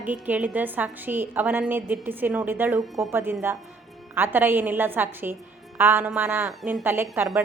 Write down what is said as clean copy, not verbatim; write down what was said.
ಕೇಳಿದ ಸಾಕ್ಷಿ ಅವನನ್ನೇ ದಿಟ್ಟಿಸಿ ನೋಡಿದಳು ಕೋಪದಿಂದ. ಆ ಥರ ಏನಿಲ್ಲ ಸಾಕ್ಷಿ, ಆ ಅನುಮಾನ ನಿನ್ನ ತಲೆಗೆ ತರಬೇಡ.